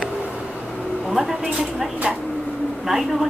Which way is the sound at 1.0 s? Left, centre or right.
Centre.